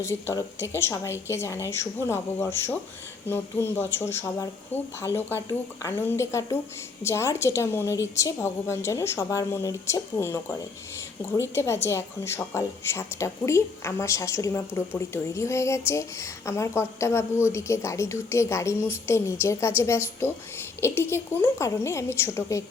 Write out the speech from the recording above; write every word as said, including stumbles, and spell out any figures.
তরফ থেকে সবাইকে জানাই শুভ নববর্ষ। নতুন বছর সবার খুব ভালো কাটুক, আনন্দে কাটুক, যার যেটা মনের ইচ্ছে ভগবান যেন সবার মনের ইচ্ছে পূর্ণ করে। ঘড়িতে বাজে এখন সকাল সাতটা কুড়ি। আমার শাশুড়ি মা পুরোপুরি তৈরি হয়ে গেছে। আমার কর্তাবাবু ওদিকে গাড়ি ধুতে, গাড়ি মুছতে নিজের কাজে ব্যস্ত। এদিকে কোনো কারণে আমি ছোটোকে।